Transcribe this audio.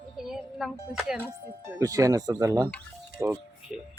ನಮ್ಗೆ ಖುಷಿ ಅನಿಸ್ತಿತ್ತು. ಖುಷಿ ಅನ್ನಿಸ್ತದಲ್ಲ, ಓಕೆ.